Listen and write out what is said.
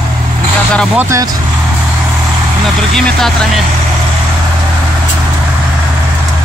Ребята работают над другими татрами.